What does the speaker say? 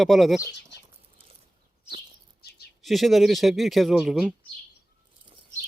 Çapaladık. Şişeleri bir kez doldurdum.